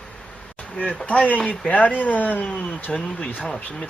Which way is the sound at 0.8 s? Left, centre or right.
Left.